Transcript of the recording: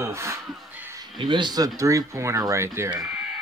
He missed a three-pointer right there.